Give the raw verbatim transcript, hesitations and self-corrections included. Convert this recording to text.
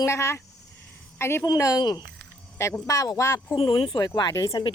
นะคะ อันนี้พุ่มหนึ่งแต่คุณป้าบอกว่าพุ่มนู้นสวยกว่าเดี๋ยวฉันไป